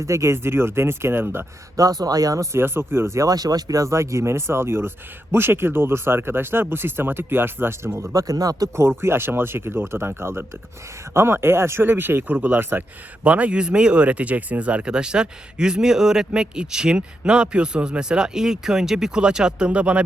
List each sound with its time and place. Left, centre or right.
0.0 s speech: right
2.3 s speech: right
2.6 s speech: right
3.8 s speech: right
8.1 s speech: right
9.0 s speech: right
13.2 s speech: right